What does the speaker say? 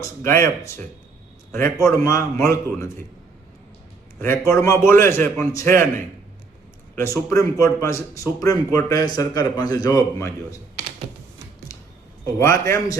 ગાયબ છે, રેકોર્ડમાં મળતું નથી. રેકોર્ડમાં બોલે છે પણ છે નહીં. એટલે સુપ્રીમ કોર્ટે સરકાર પાસે જવાબ માંગ્યો છે. વાત એમ છે.